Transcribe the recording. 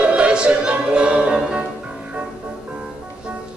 Meitsje man.